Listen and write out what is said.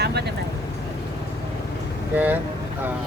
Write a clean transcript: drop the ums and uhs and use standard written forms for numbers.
ามว่าจังได แก